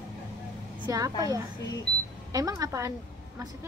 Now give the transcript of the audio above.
Siapa ya? Emang apaan? Maksudnya?